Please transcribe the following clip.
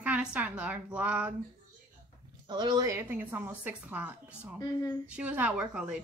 Kind of starting our vlog a little late. I think it's almost 6 o'clock. So she was at work all day.